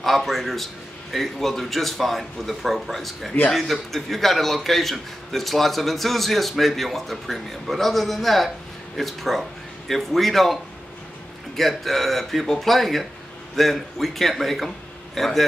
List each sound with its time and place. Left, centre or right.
0.0 s a man's voice: centre